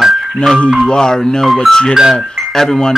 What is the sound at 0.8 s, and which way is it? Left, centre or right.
Speech, centre.